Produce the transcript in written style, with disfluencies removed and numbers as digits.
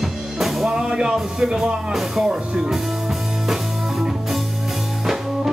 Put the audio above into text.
I want all y'all to sing along on the chorus too.